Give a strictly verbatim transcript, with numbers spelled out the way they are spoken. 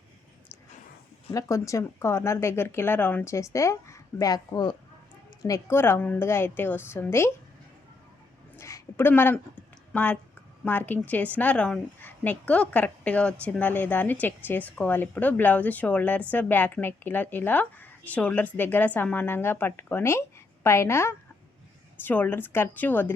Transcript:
ఇలా కొంచెం కార్నర్ దగ్గరికి ఇలా రౌండ్ చేస్తే బ్యాక్ నెక్ రౌండ్గా అయితే వస్తుంది. ఇప్పుడు మనం మార్క్ మార్కింగ్ చేసిన రౌండ్ నెక్ కరెక్ట్గా వచ్చిందా లేదా అని చెక్ చేసుకోవాలి. ఇప్పుడు blouse shoulders, back neck ఇలా ఇలా షోల్డర్స్ దగ్గర సమానంగా పట్టుకొని పైన షోల్డర్స్ ఖర్చు వదిలి.